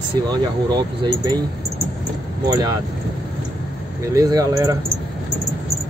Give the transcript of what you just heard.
Ceilândia, Rurópolis aí bem molhado. Beleza, galera?